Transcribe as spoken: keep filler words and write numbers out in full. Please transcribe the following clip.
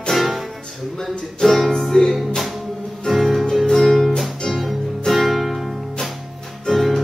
ถ้ามันจะจบสิ้น